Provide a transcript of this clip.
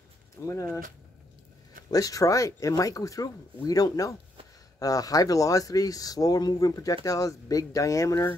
Let's try it. It might go through. We don't know. High velocity, slower moving projectiles, big diameter.